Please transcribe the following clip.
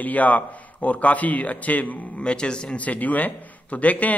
और काफ़ी अच्छे मैचेस इनसे ड्यू हैं। तो देखते हैं।